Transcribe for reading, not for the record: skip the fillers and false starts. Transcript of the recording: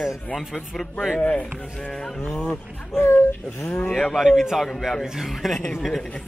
One foot for the break. You know what I'm saying? Yeah, everybody be talking about me too.